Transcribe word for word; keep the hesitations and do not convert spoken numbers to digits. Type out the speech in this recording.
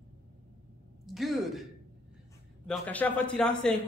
Good. Donc, à chaque fois, tu lances un.